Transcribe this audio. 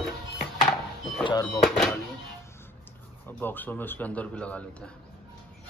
4 box बना लिए और बॉक्सों में इसके अंदर भी लगा लेते हैं।